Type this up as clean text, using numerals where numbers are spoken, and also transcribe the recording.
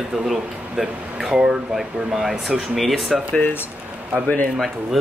The card, like where my social media stuff is, I put in like a